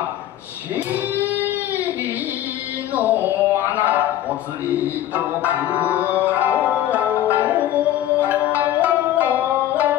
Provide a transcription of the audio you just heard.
尻の穴ぽつりと黒。